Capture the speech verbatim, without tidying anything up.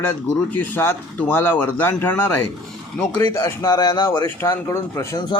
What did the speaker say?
गुरुची साथ तुम्हाला वरदान ठरणार आहे. नोकरीत असणाऱ्यांना वरिष्ठांकडून प्रशंसा.